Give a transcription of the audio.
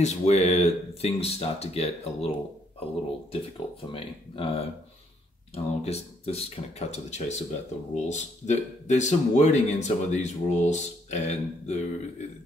Here's where things start to get a little difficult for me. I guess this is kind of cut to the chase about the rules. There's some wording in some of these rules, and the